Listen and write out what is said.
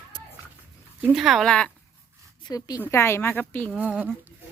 กินข้าวละ ซื้อปิ้งไก่มากับปิ้งหมู